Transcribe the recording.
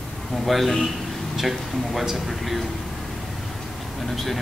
Mobile and check the mobile separately. NFC.